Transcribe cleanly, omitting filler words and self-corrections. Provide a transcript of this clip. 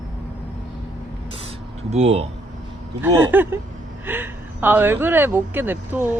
두부. 두부. 아, 왜 그래? 먹게 냅둬.